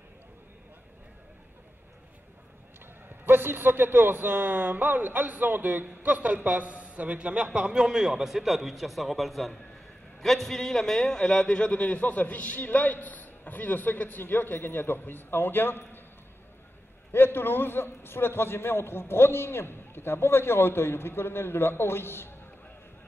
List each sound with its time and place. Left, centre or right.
3.3 s a man's voice: right; by 16.0 s left
17.1 s a man's voice: left